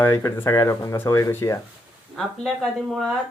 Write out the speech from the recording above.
इकडच्या सगळ्या लोकांना सवय कशी आहे? आपल्या आधी मुळात.